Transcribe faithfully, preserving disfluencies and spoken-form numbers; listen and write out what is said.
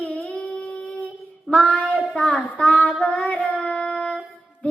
मायेचा सागर.